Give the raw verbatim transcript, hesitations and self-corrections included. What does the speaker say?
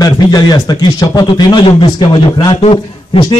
Figyeli ezt a kis csapatot, én nagyon büszke vagyok rátok, és.